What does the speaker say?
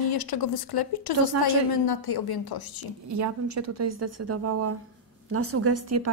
Jeszcze go wysklepić, czy to zostajemy znaczy, na tej objętości? Ja bym się tutaj zdecydowała na sugestię.